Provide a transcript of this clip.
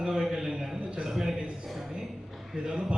అంగవైకల్యం కానీ, చనిపోయిన కేసెస్ కానీ మీ దాంట్లో.